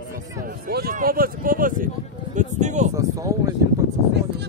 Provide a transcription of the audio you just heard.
Можеш, по-бързи, по-бързи. Натисни го. С сол, един път с сол.